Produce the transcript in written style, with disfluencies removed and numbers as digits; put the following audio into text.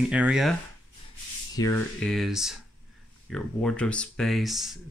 Area. Here is your wardrobe space.